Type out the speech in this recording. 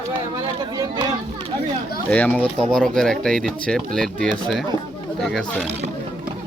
এই আমাকে তবারকের একটাই দিচ্ছে, প্লেট দিয়েছে, ঠিক আছে।